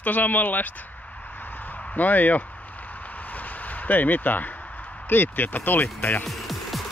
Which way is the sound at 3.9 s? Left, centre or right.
Left.